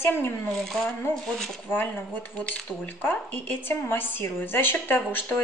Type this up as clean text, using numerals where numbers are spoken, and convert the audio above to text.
Совсем немного, ну вот буквально вот столько, и этим массирую. За счет того, что